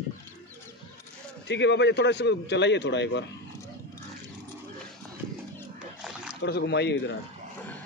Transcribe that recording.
ठीक है बाबा जी, थोड़ा इसको चलाइए, थोड़ा एक बार थोड़ा सा घुमाइए इधर।